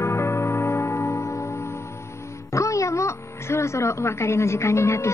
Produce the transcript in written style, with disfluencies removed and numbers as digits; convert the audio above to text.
今夜もそろそろお別れの時間になって。